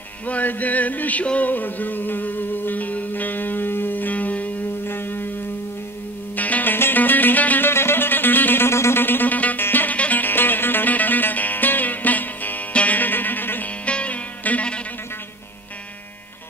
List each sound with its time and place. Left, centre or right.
0.3 s music: left
1.5 s music: left
4.8 s music: left
6.3 s music: left
7.7 s music: left
8.6 s music: left
9.0 s music: left
13.8 s music: left